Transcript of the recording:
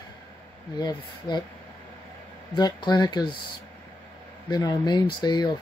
We have that vet clinic has been our mainstay